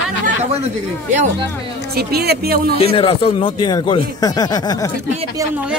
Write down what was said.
Está bueno, chiquilín. Viejo, si pide, pide uno. Tiene razón, no tiene alcohol. Si pide, pide uno de